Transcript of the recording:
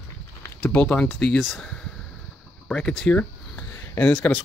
to bolt onto these brackets here. And it's got a